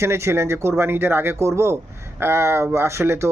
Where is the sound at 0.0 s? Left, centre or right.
Right.